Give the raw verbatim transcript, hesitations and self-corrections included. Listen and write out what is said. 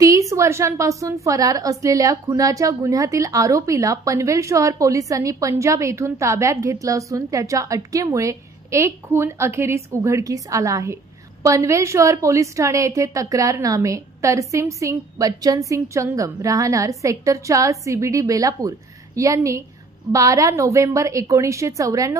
तीस वर्षांपासून फरार असलेल्या खुनाच्या गुन्ह्यातील आरोपीला पनवेल शहर पोलिसांनी पंजाब येथून ताब्यात घेतलं असून त्याच्या अटकेमुळे एक खून अखेरीस उघडकीस आला आहे. पनवेल शहर पोलीस ठाणे येथे तक्रारनामे तरसीम सिंग बच्चन सिंग चंगम, राहणार सेक्टर चार सीबीडी बेलापूर यांनी बारा नोव्हेंबर एकोणीसशे चौऱ्याण्णव.